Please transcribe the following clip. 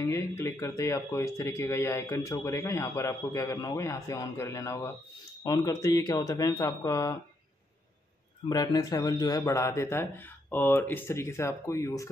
Click करते ही आपको इस तरीके का ये आइकन शो करेगा। यहाँ पर आपको क्या करना होगा, यहाँ से ऑन कर लेना होगा। ऑन करते ही क्या होता है फ्रेंड्स, आपका ब्राइटनेस लेवल जो है बढ़ा देता है और इस तरीके से आपको यूज़।